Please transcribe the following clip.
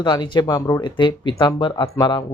राणीचे बांबरुड येथे पितांबर आत्माराम.